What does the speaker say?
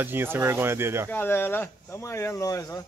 Sem vergonha dele, ó. Galera, tamo aí, é nóis, ó.